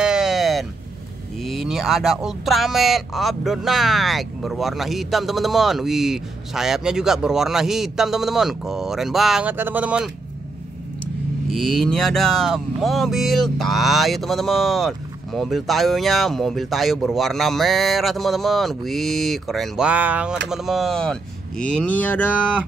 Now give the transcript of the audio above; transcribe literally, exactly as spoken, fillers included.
Ini ada Ultraman of the Night berwarna hitam teman-teman. Wih, sayapnya juga berwarna hitam teman-teman. Keren banget kan teman-teman. Ini ada mobil Tayo teman-teman. Mobil Tayonya mobil Tayo berwarna merah teman-teman. Wih, keren banget teman-teman. Ini ada.